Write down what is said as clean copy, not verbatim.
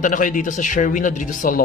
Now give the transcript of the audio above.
Na kayo dito sa Sherwin Ladrido Salon.